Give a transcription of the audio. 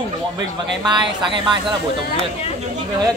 Của bọn mình và ngày mai, sáng ngày mai sẽ là buổi tổng duyệt. Mình thấy.